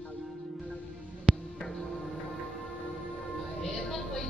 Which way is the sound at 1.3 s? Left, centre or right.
Right.